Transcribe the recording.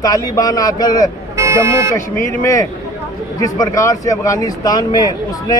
तालिबान आकर जम्मू कश्मीर में जिस प्रकार से अफगानिस्तान में उसने।